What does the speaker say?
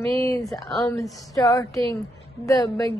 Means I'm starting the